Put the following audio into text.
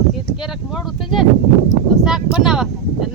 ક્યારેક મોડું થઈ જાય ને તો શાક બનાવવા થાય.